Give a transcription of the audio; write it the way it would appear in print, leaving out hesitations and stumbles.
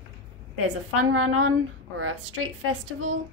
There's a fun run on or a street festival.